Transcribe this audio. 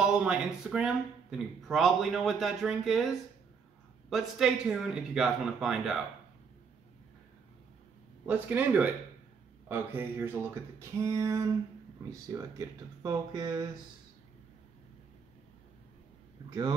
Follow my Instagram, then you probably know what that drink is, but stay tuned if you guys want to find out. Let's get into it. Okay, here's a look at the can. Let me see if I can get it to focus. Here we go.